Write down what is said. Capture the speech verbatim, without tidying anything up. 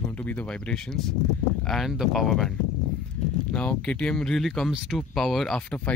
Going to be the vibrations and the power band. Now K T M really comes to power after five.